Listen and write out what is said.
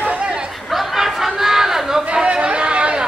No pasa nada, no pasa nada.